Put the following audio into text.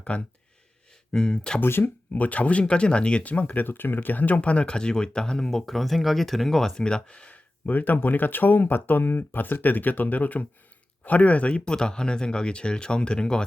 약간 자부심? 뭐 자부심까지는 아니겠지만 그래도 좀 이렇게 한정판을 가지고 있다 하는 뭐 그런 생각이 드는 것 같습니다. 뭐 일단 보니까 처음 봤을 때 느꼈던 대로 좀 화려해서 이쁘다 하는 생각이 제일 처음 드는 것 같습니다.